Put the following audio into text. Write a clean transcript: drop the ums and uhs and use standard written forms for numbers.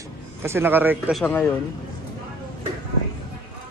Kasi nakarekta siya ngayon.